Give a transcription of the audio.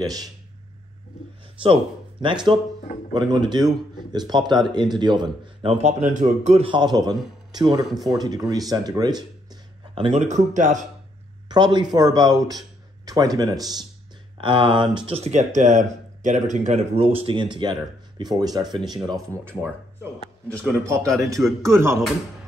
Dish. So next up, what I'm going to do is pop that into the oven. Now I'm popping into a good hot oven, 240 degrees centigrade, and I'm going to cook that probably for about 20 minutes, and just to get everything kind of roasting in together before we start finishing it off much more. So I'm just going to pop that into a good hot oven.